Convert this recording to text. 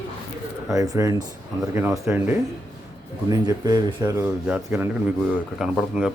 Hi friends, అందరికీ నమస్తే అండి. ఇప్పుడు నేను చెప్పే విషయాలు జాగ్రత్తగా రండి. ఇక్కడ మీకు ఇక్కడ కనపడుతుంది.